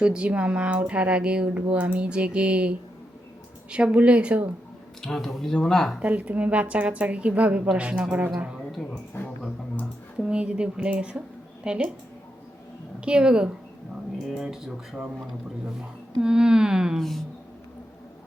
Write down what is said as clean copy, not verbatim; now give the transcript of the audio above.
সূর্যি মামা ওঠার আগে উঠবো আমি জেগে। সব ভুলে গেছো? হ্যাঁ, তো ভুলে যাবো না। তাহলে তুমি বাচ্চা কাচ্চাকে কিভাবে পড়াশোনা করাবা? কোনো ব্যাপার না। তুমি যদি ভুলে গেছো তাহলে কি হবে গো? এর যোগ সব মনে পড়ে যাবে। হুম।